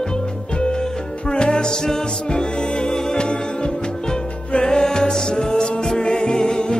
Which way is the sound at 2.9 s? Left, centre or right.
Centre.